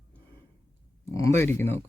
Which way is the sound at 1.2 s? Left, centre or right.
Centre.